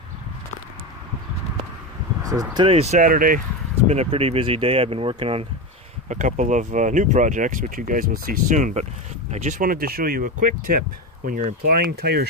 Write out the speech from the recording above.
So today is Saturday. It's been a pretty busy day. I've been working on a couple of new projects, which you guys will see soon, but I just wanted to show you a quick tip when you're applying tire